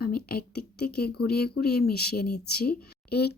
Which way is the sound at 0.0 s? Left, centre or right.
Left.